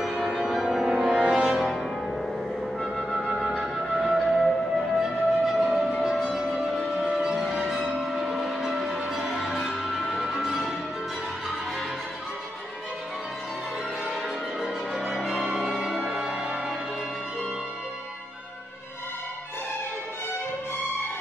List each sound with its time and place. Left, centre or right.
0.0 s music: centre
2.8 s music: centre
3.3 s music: centre
14.6 s change ringing: centre
15.4 s music: centre
16.1 s music: centre